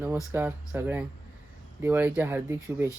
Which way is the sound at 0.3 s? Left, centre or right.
Centre.